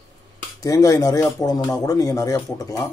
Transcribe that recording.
தேங்காய் நிறையா போடணுன்னா கூட நீங்கள் நிறையா போட்டுக்கலாம்.